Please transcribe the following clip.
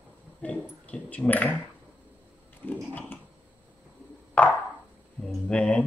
Get to metal. And then